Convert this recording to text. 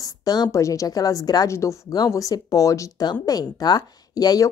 Tampas, gente, aquelas grades do fogão, você pode também, tá? E aí eu